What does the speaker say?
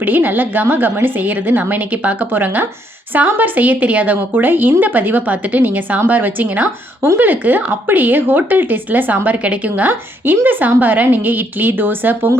நல்லா கம கமன்னு செய்யறது நம்ம இன்னைக்கு பார்க்க போகிறோங்க. சாம்பார் செய்ய தெரியாதவங்க கூட இந்த பதிவை பார்த்துட்டு நீங்கள் சாம்பார் வச்சிங்கன்னா உங்களுக்கு அப்படியே ஹோட்டல் டேஸ்ட்டில் சாம்பார் கிடைக்குங்க. இந்த சாம்பாரை நீங்கள் இட்லி, தோசை, பொங்கல்.